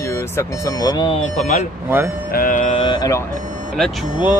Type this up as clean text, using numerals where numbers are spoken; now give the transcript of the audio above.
Ça consomme vraiment pas mal. Ouais. Alors là, tu vois.